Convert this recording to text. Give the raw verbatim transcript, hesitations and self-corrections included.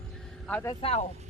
เอาแต่เช้า